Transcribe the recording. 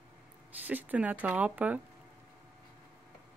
Ze zitten net te happen.